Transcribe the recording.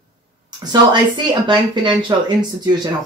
So I see a bank financial institution, a